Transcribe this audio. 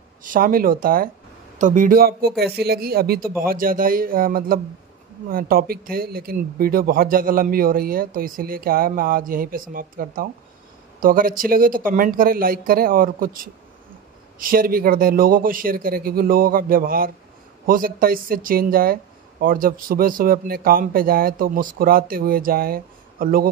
शामिल होता है। तो वीडियो आपको कैसी लगी? अभी तो बहुत ज़्यादा ही मतलब टॉपिक थे, लेकिन वीडियो बहुत ज़्यादा लंबी हो रही है, तो इसीलिए क्या है मैं आज यहीं पे समाप्त करता हूँ। तो अगर अच्छी लगे तो कमेंट करें, लाइक करें और कुछ शेयर भी कर दें, लोगों को शेयर करें, क्योंकि लोगों का व्यवहार हो सकता है इससे चेंज आए। और जब सुबह सुबह अपने काम पे जाएं तो मुस्कुराते हुए जाएं और लोगों।